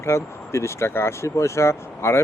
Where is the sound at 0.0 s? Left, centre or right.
Left.